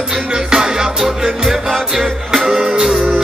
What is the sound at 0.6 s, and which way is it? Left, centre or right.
Music, centre.